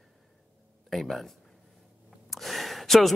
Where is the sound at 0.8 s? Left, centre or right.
Centre.